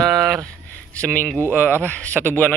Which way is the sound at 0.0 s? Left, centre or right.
Centre.